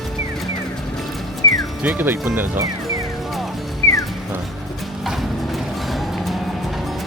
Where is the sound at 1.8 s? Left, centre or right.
Right.